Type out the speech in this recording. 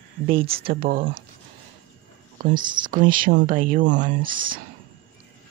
Vegetable consumed by humans.